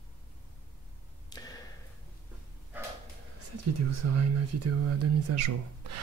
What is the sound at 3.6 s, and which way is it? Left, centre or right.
Speech, right.